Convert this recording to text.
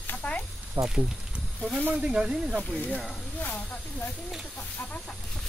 Apa ya? Sapu. Oh, memang tinggal sini sapu ini? Iya. Iya, tak tinggal sini apa.